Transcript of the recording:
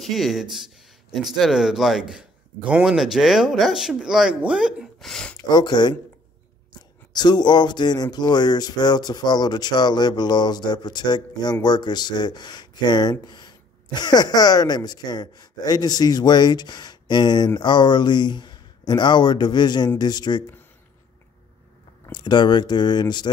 Kids instead of like going to jail? That should be like, what? Okay. Too often employers fail to follow the child labor laws that protect young workers, said Karen. Her name is Karen. The agency's wage and hour division district director in the state.